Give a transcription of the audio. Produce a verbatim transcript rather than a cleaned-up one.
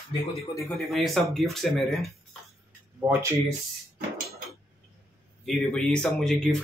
देखो देखो देखो देखो, ये सब गिफ्ट्स है मेरे, वॉचेस, ये देखो, ये सब मुझे गिफ्ट।